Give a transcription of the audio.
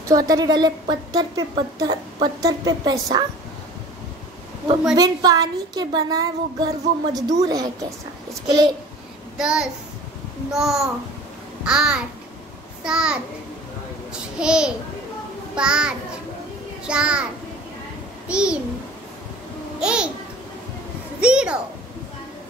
चौथा रिडल है, पत्थर पे पत्थर, पत्थर पे पैसा, बिन पानी के बना है वो घर, वो मजदूर है कैसा। इसके लिए 10, 9, 8, 7, 6, 5, 4, 3, 1, 0।